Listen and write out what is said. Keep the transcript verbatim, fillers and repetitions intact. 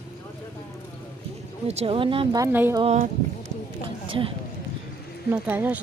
Bây giờ nam bán này ô nó tại.